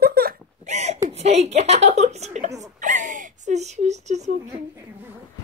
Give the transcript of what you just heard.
Take out. So she was just walking.